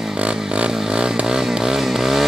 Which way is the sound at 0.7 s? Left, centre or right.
Centre.